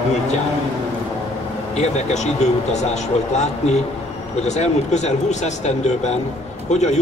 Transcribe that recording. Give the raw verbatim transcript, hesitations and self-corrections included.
Múltját. Érdekes időutazás volt látni, hogy az elmúlt közel húsz esztendőben hogyan.